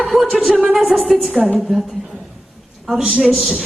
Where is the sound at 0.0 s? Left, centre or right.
Centre.